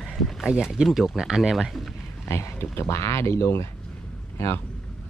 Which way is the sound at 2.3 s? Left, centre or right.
Left.